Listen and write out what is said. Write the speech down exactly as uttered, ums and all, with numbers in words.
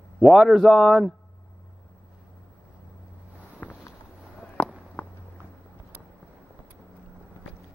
Water's on.